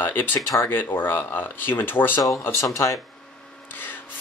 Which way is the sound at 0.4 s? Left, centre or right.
Left.